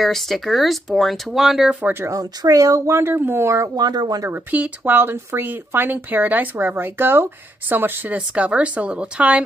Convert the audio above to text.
Stickers, Born to Wander, Forge Your Own Trail, Wander More, Wander, Wonder, Repeat, Wild and Free, Finding Paradise Wherever I Go, So Much to Discover, So Little Time,